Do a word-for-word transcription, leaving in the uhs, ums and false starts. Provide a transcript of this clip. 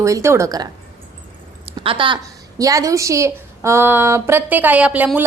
होईल तेवढं करा. आता या दिवशी प्रत्येक आई आपल्या मुला.